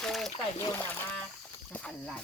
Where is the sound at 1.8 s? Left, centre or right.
Centre.